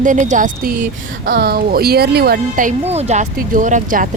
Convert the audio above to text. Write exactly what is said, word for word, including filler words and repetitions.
ಜಾಸ್ತಿ yearly one time ಜಾಸ್ತಿ ಜೋರಾಗಿ ಜಾತ್ರೆ.